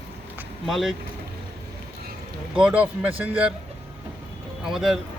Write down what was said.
Malik, god of Messenger, আমাদের।